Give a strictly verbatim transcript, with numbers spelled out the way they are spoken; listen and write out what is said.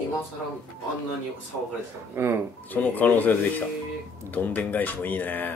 今更あんなに騒がれてたのに。うん。その可能性が出てきた。どんでん返しもいいね。